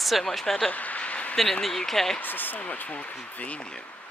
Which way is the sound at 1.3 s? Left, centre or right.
Centre.